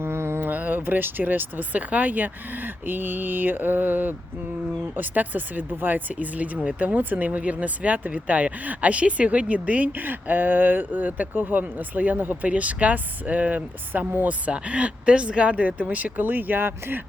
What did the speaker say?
Врешті-решт висихає, і ось так це все відбувається із людьми. Тому це неймовірне свято, вітаю. А ще сьогодні день такого слоєного пиріжка з самоса. Теж згадую, тому що коли я